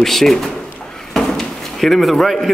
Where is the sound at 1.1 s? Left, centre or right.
Centre.